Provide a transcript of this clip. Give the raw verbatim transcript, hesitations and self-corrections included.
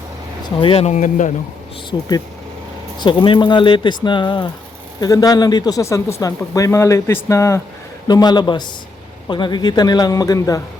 So ayan, ang ganda, no? Supit. So kung may mga latest na kagandahan lang dito sa Santos Land, pag may mga latest na lumalabas, pag nakikita nilang maganda,